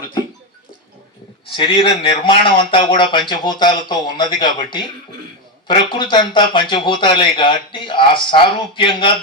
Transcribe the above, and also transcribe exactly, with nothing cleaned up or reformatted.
ప్రకృతి శరీర నిర్మాణం అంతా కూడా పంచభూతాలతో ఉన్నది కాబట్టి, ప్రకృతి అంతా పంచభూతాలే కాబట్టి ఆ సారూప్యంగా.